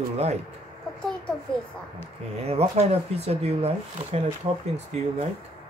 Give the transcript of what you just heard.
You like? Potato pizza. Okay, and what kind of pizza do you like? What kind of toppings do you like?